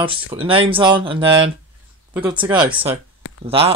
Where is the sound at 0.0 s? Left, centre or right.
Centre.